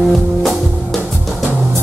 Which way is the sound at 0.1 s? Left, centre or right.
Centre.